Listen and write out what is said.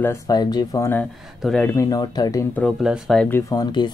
Plus 5G phone है। तो Redmi Note 13 Pro Plus 5G phone की।